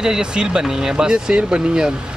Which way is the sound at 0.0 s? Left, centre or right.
Centre.